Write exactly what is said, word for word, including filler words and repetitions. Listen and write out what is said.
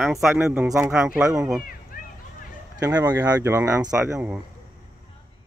អាងសាច់នៅទាំងសងខាងផ្លូវបងប្អូនចឹងហើយបងគេហៅចន្លងអាងសាច់បងប្អូន។